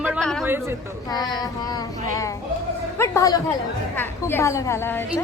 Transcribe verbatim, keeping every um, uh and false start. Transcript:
হয়ে যেত। হ্যাঁ হ্যাঁ হ্যাঁ, বাট ভালো খেলা হয়েছে, খুব ভালো খেলা হয়েছে।